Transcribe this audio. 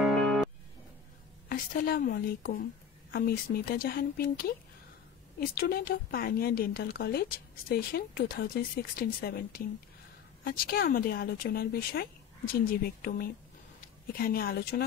আসসালামু আলাইকুম, আমি Smita Jahan Pinki, student of Pioneer Dental College, session 2016-17। আজকে আমাদের আলোচনার বিষয় জিঞ্জিভেক্টমি। এখানে আলোচনা।